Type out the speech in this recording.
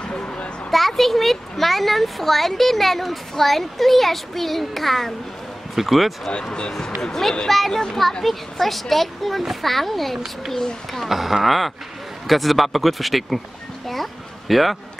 Dass ich mit meinen Freundinnen und Freunden hier spielen kann. Voll gut. Mit meinem Papi Verstecken und Fangen spielen kann. Aha. Kannst du der Papa gut verstecken? Ja. Ja?